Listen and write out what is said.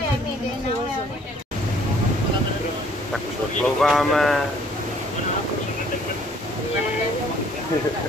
Tak už odplouváme.